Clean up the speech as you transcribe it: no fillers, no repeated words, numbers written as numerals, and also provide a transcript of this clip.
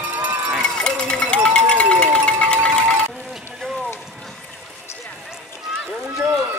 Nice. Heading into the stadium. Meters to go. Here we go.